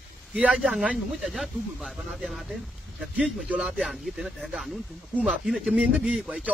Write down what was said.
Kï ya ja ŋany, ŋuc aja tuk mi baai pan Athian Atem. Ka thiëc Macol Athian yï tënë tɛ̈k ganun thïn. Akuma kïn acï miŋ kë bï ku acɔl.